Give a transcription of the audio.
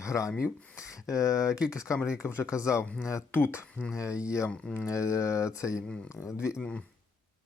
Грамів. Кількість камер, як я вже казав, тут є цей дві.